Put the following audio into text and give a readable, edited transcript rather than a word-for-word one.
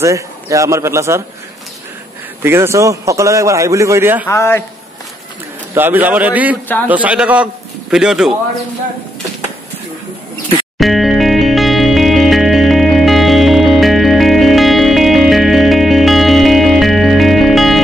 এয়া আমাৰ পেটলা ছাৰ। ঠিক আছে, চ' সকলোকে একবাৰ হাই বুলি কৈ দিয়া। হাই। তো আমি যাব ৰেডি, তো চাই থাকক ভিডিঅ'টো।